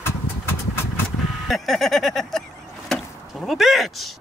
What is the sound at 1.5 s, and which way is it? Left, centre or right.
Speech, centre.